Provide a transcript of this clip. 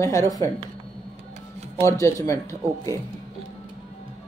Hierophant और judgement, okay.